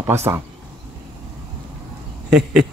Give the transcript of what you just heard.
Pass am.